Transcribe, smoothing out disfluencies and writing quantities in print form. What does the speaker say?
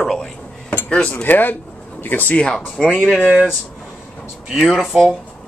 Here's the head. You can see how clean it is. It's beautiful.